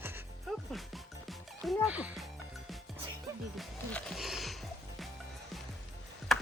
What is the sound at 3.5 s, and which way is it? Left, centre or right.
Music, centre.